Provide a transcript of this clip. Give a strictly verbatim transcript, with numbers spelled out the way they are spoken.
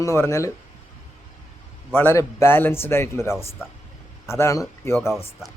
എന്ന് പറഞ്ഞാൽ വളരെ ബാലൻസ്ഡ് ആയിട്ടുള്ളൊരവസ്ഥ, അതാണ് യോഗാവസ്ഥ.